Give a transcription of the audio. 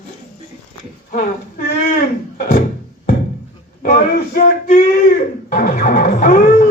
হ্যাঁ। ডিম, মানুষের ডিম।